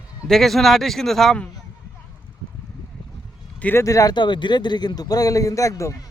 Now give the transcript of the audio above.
দেখে শুনে হাঁটিস কিন্তু, থাম, ধীরে ধীরে হাঁটতে হবে, ধীরে ধীরে কিন্তু, পড়ে গেলে কিন্তু একদম।